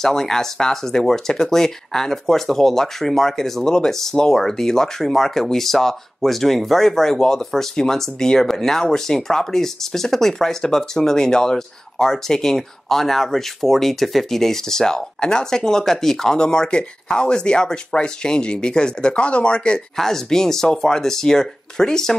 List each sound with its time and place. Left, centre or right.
0.0 s speech: centre
20.0 s speech: centre